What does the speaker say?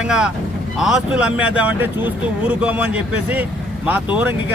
ఆస్తులు అమ్మేద్దామంటే చూస్తూ ఊరుకోము అని చెప్పేసి మా తూరంగి.